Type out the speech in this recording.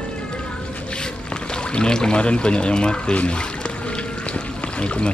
Ini yang kemarin banyak yang mati ini. Nah, itu.